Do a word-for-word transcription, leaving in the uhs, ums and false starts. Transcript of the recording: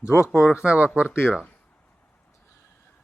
Двохповерхнева квартира.